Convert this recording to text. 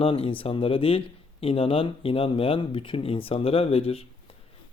İnsanlara değil, inanan inanmayan bütün insanlara verir.